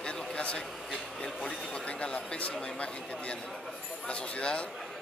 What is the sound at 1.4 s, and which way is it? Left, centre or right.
Speech, centre.